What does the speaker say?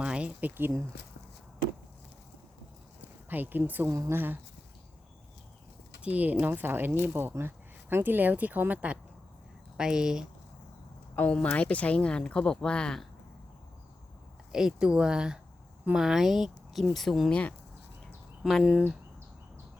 ไม้ไปกิน ไผ่กิมซุงนะคะ ที่น้องสาวแอนนี่บอกนะ ครั้งที่แล้วที่เขามาตัดไปเอาไม้ไปใช้งานเขาบอกว่าไอตัวไม้กิมซุงเนี่ย มัน